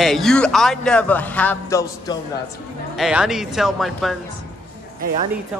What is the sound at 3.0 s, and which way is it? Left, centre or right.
A man's voice, centre.